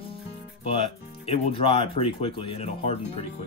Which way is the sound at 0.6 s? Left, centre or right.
Left.